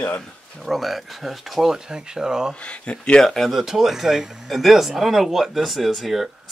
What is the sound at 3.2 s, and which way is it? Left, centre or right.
Speech, centre.